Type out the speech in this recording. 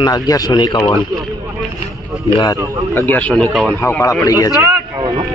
1151 યાર, 1151. હાવ કાળા પડી ગયા છે.